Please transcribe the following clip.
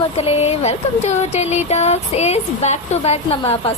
மக்களே, welcome to Telly Talks. Is back to back நம்ம.